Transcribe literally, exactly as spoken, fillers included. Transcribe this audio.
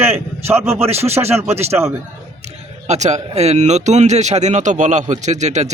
সর্বোপরি সুশাসন প্রতিষ্ঠা হবে। আচ্ছা, এ, নতুন যে স্বাধীনতা বলা হচ্ছে যেটা।